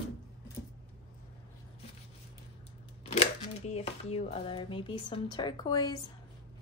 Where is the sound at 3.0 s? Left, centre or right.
Left.